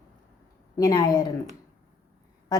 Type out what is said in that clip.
ഇങ്ങനെ ആയായിരുന്നു.